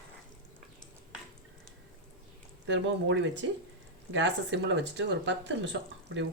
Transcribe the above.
திரும்பவும் மூடி வச்சு கேஸை சிம்மில் வச்சுட்டு ஒரு 10 நிமிஷம் அப்படி.